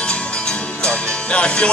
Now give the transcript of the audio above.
Now I feel